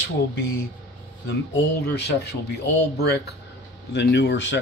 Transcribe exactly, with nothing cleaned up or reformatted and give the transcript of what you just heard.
Will be, the older section will be old brick, the newer section.